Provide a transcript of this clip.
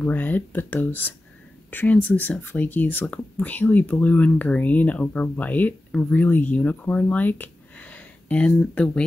Red, but those translucent flakies look really blue and green over white, really unicorn-like. And the way